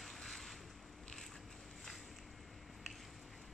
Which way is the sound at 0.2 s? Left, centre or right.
Centre.